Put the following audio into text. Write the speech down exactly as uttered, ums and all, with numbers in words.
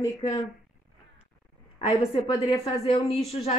Aí você poderia fazer o nicho já.